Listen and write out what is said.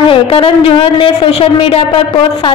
है। करण जौहर ने social media पर पोस्ट।